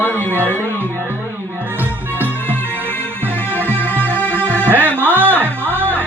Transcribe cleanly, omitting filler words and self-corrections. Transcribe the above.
હે માં.